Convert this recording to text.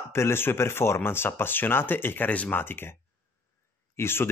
Per le sue performance appassionate e carismatiche. Il suo